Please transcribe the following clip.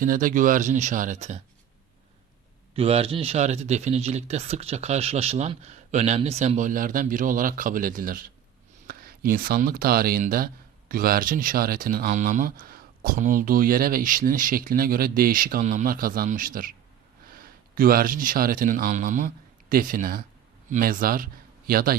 Definede güvercin işareti. Güvercin işareti definecilikte sıkça karşılaşılan önemli sembollerden biri olarak kabul edilir. İnsanlık tarihinde güvercin işaretinin anlamı konulduğu yere ve işleniş şekline göre değişik anlamlar kazanmıştır. Güvercin işaretinin anlamı define, mezar ya da